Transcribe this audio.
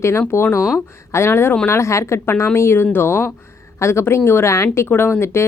தான் போனோம். அதனால தான் ரொம்ப நாள் ஹேர் கட் பண்ணாமல் இருந்தோம். அதுக்கப்புறம் இங்கே ஒரு ஆன்ட்டி கூட வந்துட்டு.